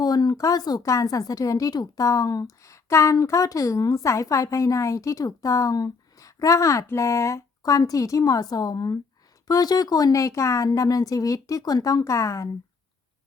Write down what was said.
คุณเข้าสู่การสั่นสะเทือนที่ถูกต้อง การเข้าถึงสายไฟภายในที่ถูกต้อง รหัสและความถี่ที่เหมาะสม เพื่อช่วยคุณในการดำเนินชีวิตที่คุณต้องการ